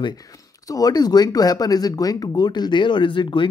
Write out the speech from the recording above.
So what is going to happen? Is it going to go till there or is it going